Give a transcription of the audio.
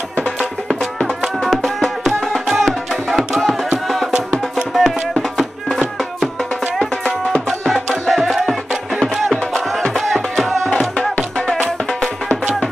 (no speech)